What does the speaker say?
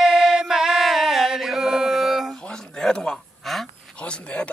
买了。好像是那的嘛？啊？好像是那的。